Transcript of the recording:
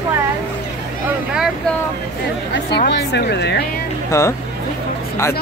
Flags of America, and I see one over there. Huh?